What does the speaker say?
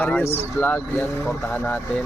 Arius Vlog, yan, supportahan natin.